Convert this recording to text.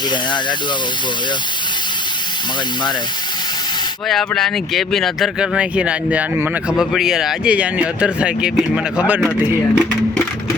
આ જાડુ આગળ ઊભો હોય, મગજ મારે. ભાઈ, આપણે આની કેબિન અધર કરી નાખી ને આજે આની મને ખબર પડી યાર, આજે જ આની અધર થાય કેબિન, મને ખબર નહોતી.